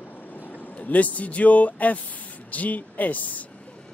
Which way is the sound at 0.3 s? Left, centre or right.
Left.